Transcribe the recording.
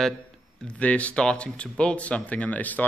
They're starting to build something, and they're starting